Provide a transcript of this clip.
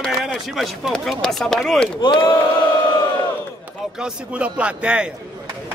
Helena Dimas de Falcão, passa barulho? Falcão, segunda plateia.